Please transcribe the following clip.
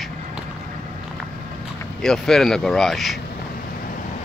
It'll fit in the garage.